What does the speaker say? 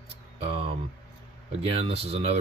Again, this is another